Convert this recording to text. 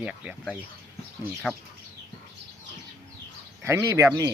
แยกแบบใด นี่ครับ ใครมีแบบนี้